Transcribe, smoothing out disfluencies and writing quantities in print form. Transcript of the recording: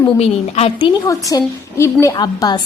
মুমিনিন, আর তিনি হচ্ছেন ইবনে আব্বাস।